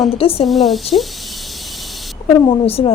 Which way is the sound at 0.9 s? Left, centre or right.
Centre.